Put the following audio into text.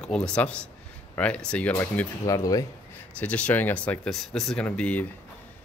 All the safs, right? So you gotta like move people out of the way. So just showing us like this is gonna be.